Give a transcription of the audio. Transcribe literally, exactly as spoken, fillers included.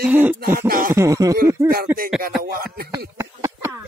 Nata, twelve thirteen ka na one.